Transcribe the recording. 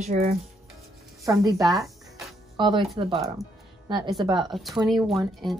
Measure from the back all the way to the bottom. That is about a 21-inch.